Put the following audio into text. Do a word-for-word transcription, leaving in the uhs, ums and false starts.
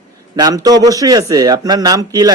নাম তো অবশ্যই আছে, আপনার নাম কি?